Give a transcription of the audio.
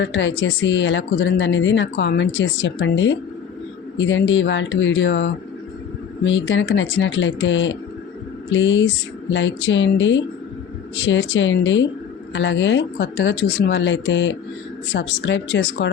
Try చేసి ఎలా కుదిరింది అనేది నాకు కామెంట్ చేసి చెప్పండి. ఇదండి ఇవాళ వీడియో. మీకు కనుక నచ్చినట్లయితే ప్లీజ్ లైక్ చేయండి, షేర్ చేయండి. అలాగే కొత్తగా చూసిన వాళ్ళైతే సబ్స్క్రైబ్ చేసుకోవడం.